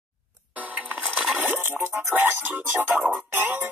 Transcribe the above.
Class teacher.